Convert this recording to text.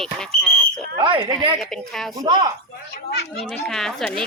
ๆนะคะส่วน เฮ้ยเด็กๆ จะเป็นข้าว คุณพ่อ นี่นะคะ ส่วนนี้